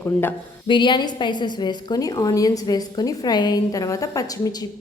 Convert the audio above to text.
Biryani spices వేసుకొని, onions వేసుకొని fry అయిన తర్వాత పచ్చిమిర్చి.